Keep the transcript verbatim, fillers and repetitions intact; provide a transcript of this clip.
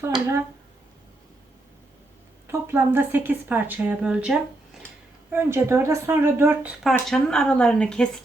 Sonra toplamda sekiz parçaya böleceğim. Önce dörde, sonra dört parçanın aralarını keseceğim.